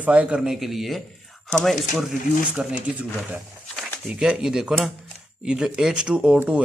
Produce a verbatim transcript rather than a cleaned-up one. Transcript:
करने के लिए हमें इसको रिड्यूस करने की ज़रूरत है, ठीक है। ये देखो ना, ये जो H two O two.